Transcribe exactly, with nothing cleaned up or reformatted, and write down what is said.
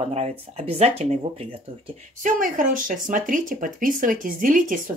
Понравится. Обязательно его приготовьте. Все, мои хорошие, смотрите, подписывайтесь, делитесь.